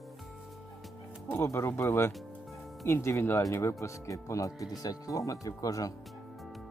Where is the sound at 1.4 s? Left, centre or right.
Left.